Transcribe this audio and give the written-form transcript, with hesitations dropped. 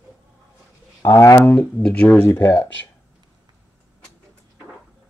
On the jersey patch.